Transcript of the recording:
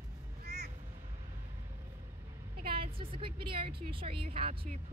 Hey guys, just a quick video to show you how to